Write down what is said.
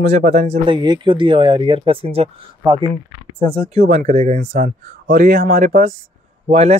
मुझे पता नहीं चलता ये क्यों दिया हुआ है यार, rear passenger parking sensor क्यों बंद करेगा इंसान। और ये हमारे पास वायरलेस।